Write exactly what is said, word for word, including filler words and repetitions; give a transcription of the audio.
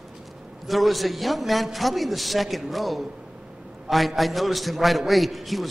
There was a young man, probably in the second row. I, I noticed him right away. He was